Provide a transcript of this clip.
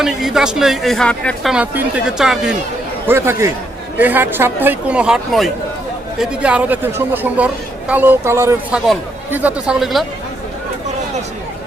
ঈদ আসলেই এই হাট একটানা 3 থেকে 4 দিন হয়ে থাকে। এই হাট সাপ্তাহিক কোনো হাট নয়। এদিকে আরো দেখেন সুন্দর সুন্দর কালো কালারের ছাগল। কি জাতের ছাগল এগুলা?